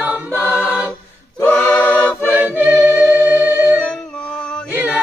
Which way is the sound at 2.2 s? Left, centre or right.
Right.